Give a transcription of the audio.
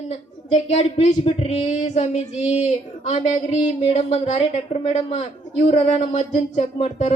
ಜಗ್ಗ್ಯಾಡಿ ಬೀಳ್ಸ್ಬಿಟ್ರಿ ಸ್ವಾಮೀಜಿ. ಆಮ್ಯಾಗ ರೀ madam ಬಂದ್ರಾರಿ, doctor madam, ಇವ್ರರ ನಮ್ಮ ಅಜ್ಜನ್ ಚೆಕ್ ಮಾಡ್ತಾರ.